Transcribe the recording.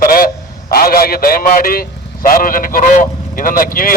ಹಾಗಾಗಿ ದಯಮಾಡಿ ಸಾರ್ವಜನಿಕರು ಇದನ್ನ ಕಿವಿ.